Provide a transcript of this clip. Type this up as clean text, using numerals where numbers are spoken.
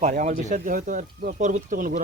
পারে। আমার বিশ্বাস যে হয়তো পরবর্তীতে কোনো গরু।